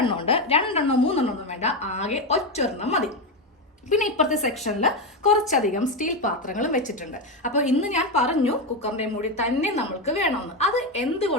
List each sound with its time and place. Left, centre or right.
0.0 s a woman's voice: centre